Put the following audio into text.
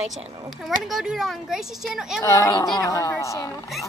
My channel. And we're gonna go do it on Gracie's channel, and we already did it on her channel.